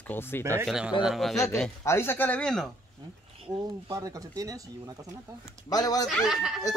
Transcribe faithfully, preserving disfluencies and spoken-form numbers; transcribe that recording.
Cositas que le mandaron a bebé. Ahí se que le vino. Un par de calcetines y una calzoneta. Vale, vale.